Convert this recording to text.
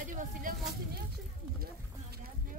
وسیله ماشین.